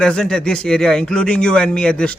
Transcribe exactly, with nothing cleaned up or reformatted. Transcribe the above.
Present at this area, including you and me at this.